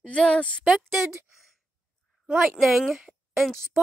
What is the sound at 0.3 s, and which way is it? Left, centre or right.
Speech, left.